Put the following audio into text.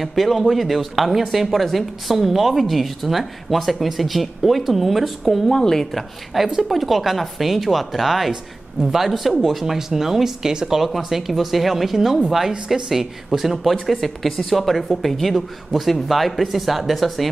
Pelo amor de Deus. A minha senha, por exemplo, são 9 dígitos, né? Uma sequência de 8 números com uma letra. Aí você pode colocar na frente ou atrás, vai do seu gosto, mas não esqueça, coloque uma senha que você realmente não vai esquecer. Você não pode esquecer, porque se seu aparelho for perdido, você vai precisar dessa senha.